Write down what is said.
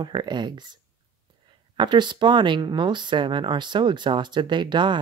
Her eggs. After spawning, most salmon are so exhausted they die.